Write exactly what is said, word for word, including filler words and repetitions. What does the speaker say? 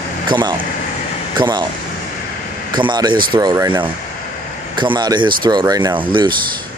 Come out. Come out. Come out of his throat right now. Come out of his throat right now. Loose.